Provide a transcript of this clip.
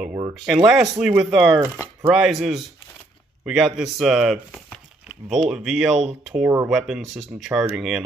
It works. And lastly, with our prizes, we got this VLTOR weapon system charging handle.